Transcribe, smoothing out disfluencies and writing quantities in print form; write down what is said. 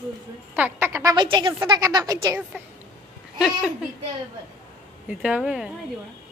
থাক, টাকাটা বেঁচে গেছে, টাকাটা বেঁচে গেছে। দিতে হবে। দিতে হবে।